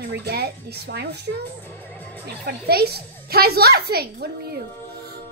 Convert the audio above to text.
And we get the Smile Shroom. Make funny face. Kai's laughing! What do we do?